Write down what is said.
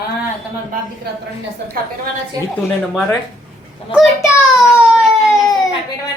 હા, તમારા બાપ દીકરા ત્રણને સરખા પહેરવાના છે. હિતુને ને મારે. તમારા બાપ દીકરા ત્રણને સરખા પહેરવાના.